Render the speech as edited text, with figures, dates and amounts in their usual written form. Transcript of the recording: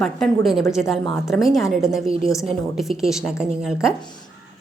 Button കൂടി enable ചെയ്താൽ മാത്രമേ ഞാനിടുന്ന വീഡിയോസിന്റെ നോട്ടിഫിക്കേഷനൊക്കെ നിങ്ങൾക്ക്.